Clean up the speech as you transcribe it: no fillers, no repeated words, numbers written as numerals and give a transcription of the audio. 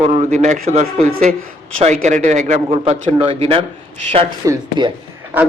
15 দিনার 110 ফিলসে, 6 ক্যারেটের 1 গ্রাম গোল্ড পাচ্ছেন 9 দিনার 60 ফিলস দিয়ে।